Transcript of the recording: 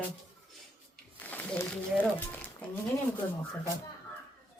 Daily വെയറോ എങ്ങനെ നമുക്ക് നോക്കട്ടോ.